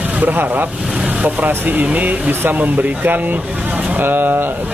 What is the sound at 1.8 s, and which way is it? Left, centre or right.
Speech, right.